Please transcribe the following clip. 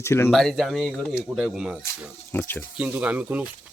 ছিলেন না? বাড়িতে আমি এই ঘরে এই কোটায় ঘুমাচ্ছিলাম। আচ্ছা। কিন্তু আমি কোনো